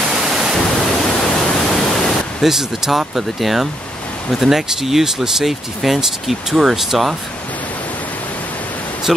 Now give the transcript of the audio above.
This is the top of the dam with a next to useless safety fence to keep tourists off. So.